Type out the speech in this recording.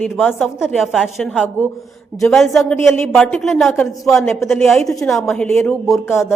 ಇರುವ ಸೌಂದರ್ಯ ಫ್ಯಾಷನ್ ಹಾಗೂ ಜುವೆಲ್ಸ್ ಅಂಗಡಿಯಲ್ಲಿ ಬಟ್ಟೆಗಳನ್ನು ಖರೀದಿಸುವ ನೆಪದಲ್ಲಿ 5 ಜನ ಮಹಿಳೆಯರು ಬುರ್ಕಾ.